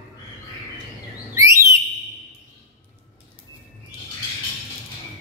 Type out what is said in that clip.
(no speech)